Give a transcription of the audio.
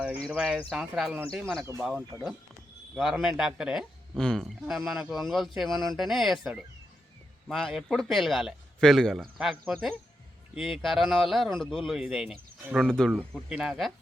25 సంవత్సరాల నుండి మనకు బాగుంటాడు. గవర్నమెంట్ డాక్టరే. మనకు ఒంగోలు చేయమని ఉంటేనే వేస్తాడు. మా ఎప్పుడు ఫెయిల్ కాలే. ఫెయిల్ కాల. కాకపోతే ఈ కరోనా వల్ల 2 దూళ్ళు ఇదైనాయి. 2 దూళ్ళు పుట్టినాక.